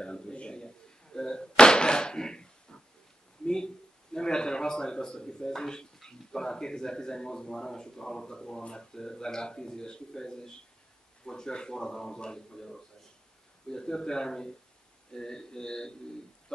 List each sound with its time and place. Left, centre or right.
0.0 s a sound: left
1.1 s slam: centre
3.4 s a man's voice: centre